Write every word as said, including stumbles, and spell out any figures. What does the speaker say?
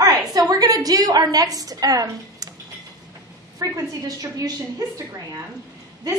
All right, so we're gonna do our next um, frequency distribution histogram. This